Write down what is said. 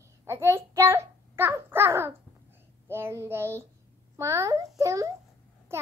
And they go, go, go. Then they want them.